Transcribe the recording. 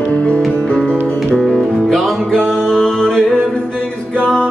Gone, gone, everything is gone.